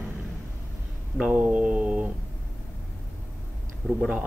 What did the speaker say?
ដូររូបបុរស។